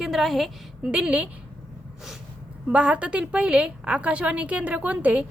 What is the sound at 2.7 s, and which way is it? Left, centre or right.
A woman's voice, right.